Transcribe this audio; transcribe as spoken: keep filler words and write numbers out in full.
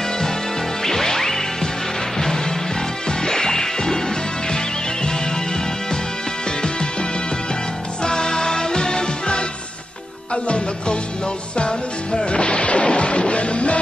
Silent nights along the coast, no sound is heard.